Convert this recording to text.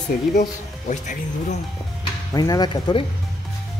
Seguidos. Hoy está bien duro. No hay nada que atore.